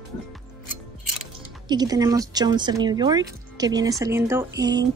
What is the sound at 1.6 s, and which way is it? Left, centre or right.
Speech, centre.